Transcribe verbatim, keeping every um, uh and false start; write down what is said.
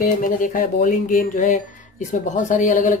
मैंने देखा है बॉलिंग गेम जो है इसमें बहुत सारी अलग अलग।